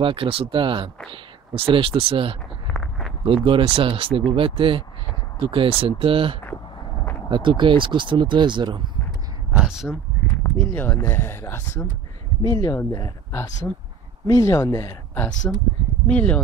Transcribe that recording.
Красота! Отсреща са, отгоре са снеговете, тук е есента, а тук е изкуственото езеро. Аз съм милионер, аз съм милионер, аз съм милионер, аз съм милионер.